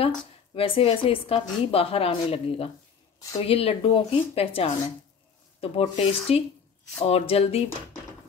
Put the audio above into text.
वैसे वैसे इसका घी बाहर आने लगेगा। तो ये लड्डुओं की पहचान है। तो बहुत टेस्टी और जल्दी।